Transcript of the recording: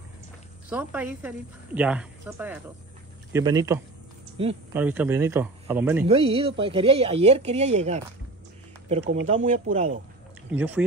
Sopa hice ahorita. Ya. Sopa de arroz. ¿Y el Benito? ¿No lo viste al Benito? ¿A don Beni? No he ido, ayer quería llegar, pero como andaba muy apurado. Yo fui.